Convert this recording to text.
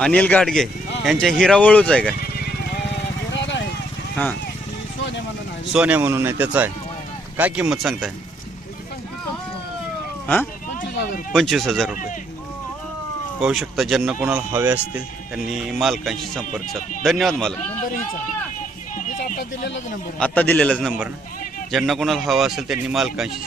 अनिल गाडगे यांच्या हिरा वळूच आहे काय? हां, सोन्या म्हणून आहे, त्याचा आहे. काय किंमत सांगताय? हां, 25,000 रुपये. पाहू शकता, ज्यांना कोणाला हवे असतील त्यांनी मालकांशी संपर्क साध. धन्यवाद मालक. नंबर हीच आहे, हीच आता दिलेलाच नंबर. आता दिलेलाच नंबर ना? ज्यांना कोणाला हवा असेल त्यांनी मालकांशी.